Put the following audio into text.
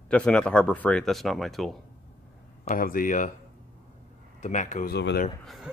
Definitely not the Harbor Freight. That's not my tool. I have the Matcos over there.